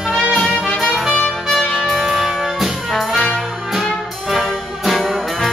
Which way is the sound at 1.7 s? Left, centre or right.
Centre.